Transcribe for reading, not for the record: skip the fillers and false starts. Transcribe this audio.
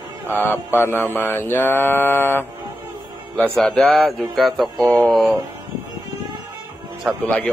apa namanya Lazada, juga toko satu lagi.